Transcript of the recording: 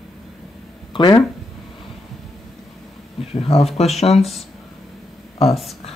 Clear? If you have questions, ask.